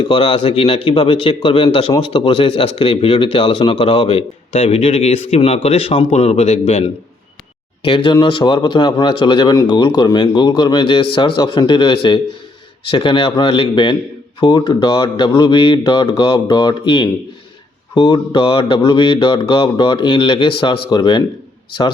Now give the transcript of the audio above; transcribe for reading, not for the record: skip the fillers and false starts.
করা আছে কি না, কীভাবে চেক করবেন, তার সমস্ত প্রসেস আজকের এই ভিডিওটিতে আলোচনা করা হবে। তাই ভিডিওটিকে স্কিপ না করে সম্পূর্ণরূপে দেখবেন। এর জন্য সবার প্রথমে আপনারা চলে যাবেন গুগল ক্রোমে। গুগল ক্রোমে যে সার্চ অপশনটি রয়েছে, সেখানে আপনারা লিখবেন food.wb.gov.in, food.wb.gov.in লিখে সার্চ করবেন। সার্চ।